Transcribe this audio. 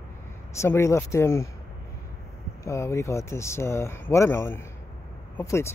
Somebody left him, what do you call it, this watermelon. Hopefully it's